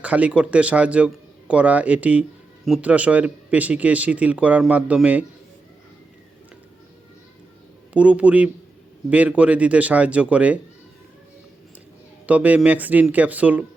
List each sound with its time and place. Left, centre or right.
0.0 s speech: centre
7.9 s speech: centre
12.2 s speech: centre